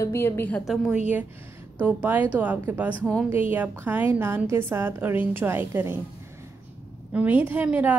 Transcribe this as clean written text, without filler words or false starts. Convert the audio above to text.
अभी अभी ख़त्म हुई है, तो पाए तो आपके पास होंगे ही, आप खाएं नान के साथ और इंजॉय करें। उम्मीद है मेरा।